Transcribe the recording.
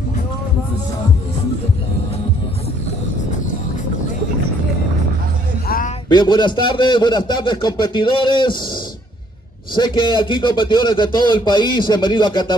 Bien, buenas tardes, competidores. Sé que aquí competidores de todo el país han venido a Catamarca.